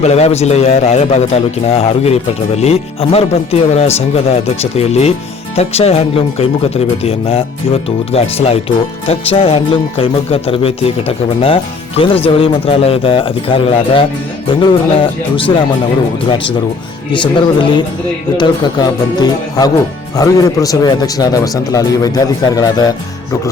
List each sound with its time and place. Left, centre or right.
0.0 s speech: left
17.1 s speech: left